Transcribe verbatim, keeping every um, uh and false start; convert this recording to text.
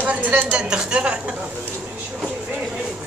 لندن تخترع.